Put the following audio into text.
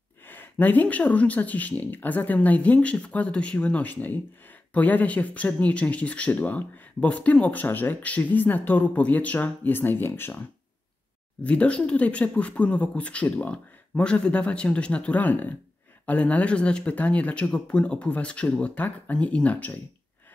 Największa różnica ciśnień, a zatem największy wkład do siły nośnej, pojawia się w przedniej części skrzydła, bo w tym obszarze krzywizna toru powietrza jest największa. Widoczny tutaj przepływ płynu wokół skrzydła może wydawać się dość naturalny, ale należy zadać pytanie, dlaczego płyn opływa skrzydło tak, a nie inaczej.